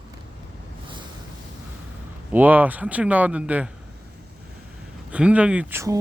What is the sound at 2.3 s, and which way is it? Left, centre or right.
Speech, centre.